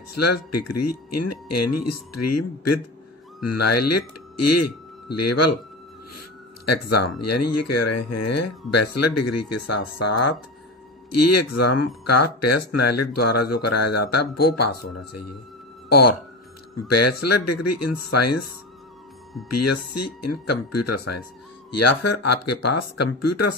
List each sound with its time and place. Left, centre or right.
0.1 s speech: left
19.5 s speech: left